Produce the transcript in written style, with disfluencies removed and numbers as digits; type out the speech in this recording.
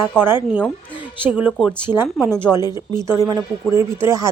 করার নিয়ম সেগুলো করছিলাম, মানে জলের ভিতরে মানে পুকুরের ভিতরে হাত।